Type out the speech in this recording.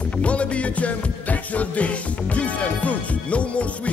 Wanna be a champ? That's your dish. Juice and fruits, no more sweets.